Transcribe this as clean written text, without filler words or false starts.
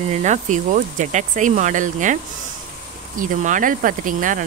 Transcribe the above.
Figo ZXi மாடலுங்க. இது model பார்த்துட்டிங்கன்னா.